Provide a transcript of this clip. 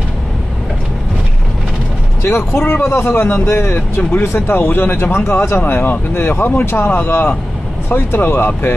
제가 콜을 받아서 갔는데 좀 물류센터 오전에 좀 한가하잖아요. 근데 화물차 하나가 서 있더라고요, 앞에.